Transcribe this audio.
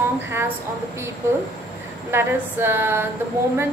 Has on the people. That is the moment.